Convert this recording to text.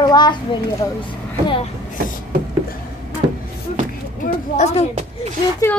Our last videos. Yeah. We're vlogging. Let's go. We have to go.